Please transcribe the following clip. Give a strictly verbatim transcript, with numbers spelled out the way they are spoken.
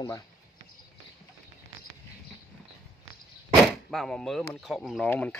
បាទបាទមកមើលមិនខកបំណងមិន។